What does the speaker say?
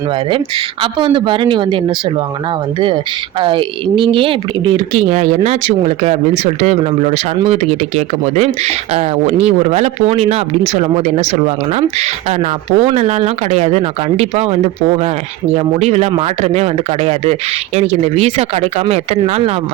பண்ணுவார். அப்போ வந்து பரணி வந்து என்ன சொல்லுவாங்கன்னா வந்து, நீங்கள் ஏன் இப்படி இப்படி இருக்கீங்க, என்னாச்சு உங்களுக்கு அப்படின்னு சொல்லிட்டு நம்மளோட சண்முகத்துக்கிட்ட கேட்கும்போது, நீ ஒரு வேளை போனீன்னா அப்படின்னு சொல்லும் போது என்ன சொல்லுவாங்கன்னா, நான் போனலாம்லாம் கிடையாது, நான் கண்டிப்பாக வந்து போவேன், என் முடிவில் மாற்றமே வந்து கிடையாது, எனக்கு இந்த வீசா கிடைக்காம எத்தனை நாள் நான்